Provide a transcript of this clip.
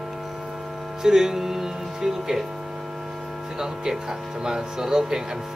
ชื่อดึงชื่อลูกเกด ชื่อน้องลูกเกดค่ะ จะมาโซโล่เพลงอัน